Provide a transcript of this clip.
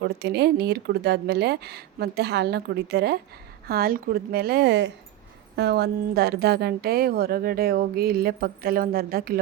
ಕೊಡ್ತೀನಿ. ನೀರು ಕುಡ್ದಾದ್ಮೇಲೆ ಮತ್ತೆ ಹಾಲನ್ನ ಕುಡಿತಾರೆ. ಹಾಲು ಕುಡಿದ್ಮೇಲೆ ಒಂದು ಅರ್ಧ ಗಂಟೆ ಹೊರಗಡೆ ಹೋಗಿ, ಇಲ್ಲೇ ಪಕ್ಕದಲ್ಲೇ ಒಂದು ಅರ್ಧ ಕಿಲೋ.